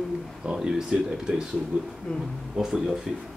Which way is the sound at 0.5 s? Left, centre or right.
Centre.